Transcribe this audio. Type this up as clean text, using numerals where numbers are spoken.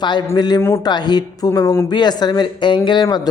5 মিলি মোটা hit foam এবং BSRM এর অ্যাঙ্গেলের মাধ্যমে।